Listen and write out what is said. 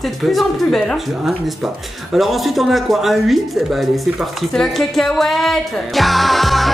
C'est de plus en plus belle, hein. Hein, n'est-ce pas? Alors ensuite, on a quoi? Un 8? Eh ben allez, c'est parti. C'est la cacahuète.